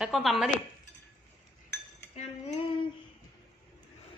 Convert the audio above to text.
Con tằm nó đi.